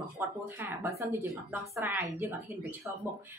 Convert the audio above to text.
គាត់ ព្រោះថាបើសិនជាយើងអត់ដោះស្រាយ យើងអត់ហ៊ានប្រឈមមុខ។